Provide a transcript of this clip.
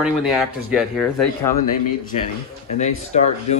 When the actors get here, they come and they meet Jenny, and they start doing.